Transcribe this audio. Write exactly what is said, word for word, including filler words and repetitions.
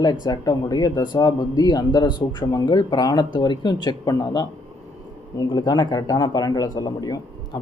எக்ஸாக்டாக உங்களுடைய தசா புத்தி அந்தர சூக்ஷமங்கள் பிராணத்து வரைக்கும் செக் பண்ணால் தான் உங்களுக்கான கரெக்டான பலன்களை சொல்ல முடியும்.